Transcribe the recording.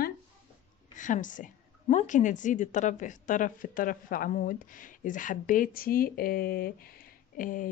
5. ممكن تزيدي الطرف في الطرف عمود إذا حبيتي.